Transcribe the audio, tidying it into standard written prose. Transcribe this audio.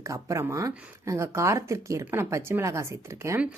அப்புறமா நாங்கள் காரத்திற்கு ஏற்ப நான் பச்சை மிளகாய் சேர்த்துருக்கேன்.